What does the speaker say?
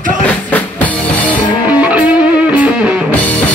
Cunts.